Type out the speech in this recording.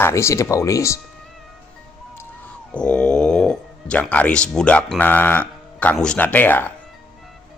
Aris itu Pak Ulis. Oh, Jang Aris budakna Kang Husna teh ya?